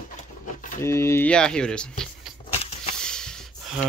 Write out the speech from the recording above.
Yeah, here it is.